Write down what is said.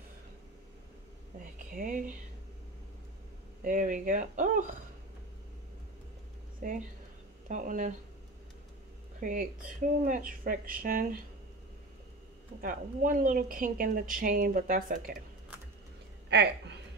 Okay, there we go. Oh, see, don't want to create too much friction. Got one little kink in the chain, but that's okay. All right.